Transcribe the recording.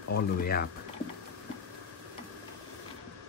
All the way up.